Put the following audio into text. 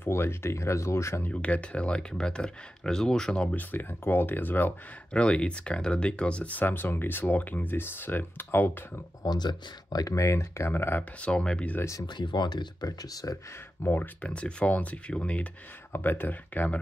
Full HD resolution, you get like better resolution obviously, and quality as well. Really, it's kind of ridiculous that Samsung is locking this out on the like main camera app. So maybe they simply want you to purchase more expensive phones if you need a better camera.